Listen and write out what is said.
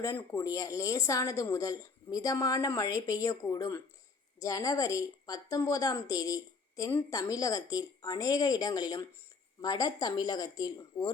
கூடிய லேசானது முதல் மிதமான மழை பெய்யக்கூடும். ஜனவரி 19ஆம் தேதி தென் தமிழகத்தில் அநேக இடங்களிலும், வட தமிழகத்தில்.